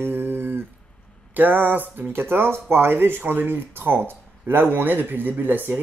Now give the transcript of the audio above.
2015, 2014, pour arriver jusqu'en 2030, là où on est depuis le début de la série.